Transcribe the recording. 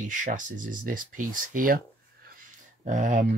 Chassis is this piece here.